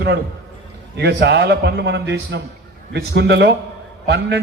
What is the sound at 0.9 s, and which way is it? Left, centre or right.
A man's voice, right.